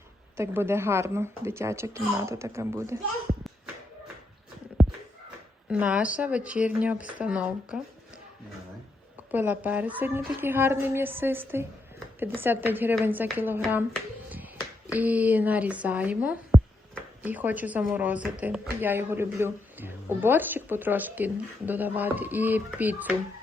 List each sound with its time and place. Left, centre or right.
0.3 s a woman's voice: centre
4.8 s a sound: centre
5.6 s speech: centre
9.3 s a woman's voice: centre
14.3 s finger snapping: centre
14.9 s speech: centre